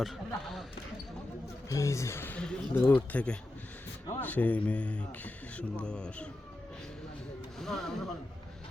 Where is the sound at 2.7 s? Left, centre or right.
Left.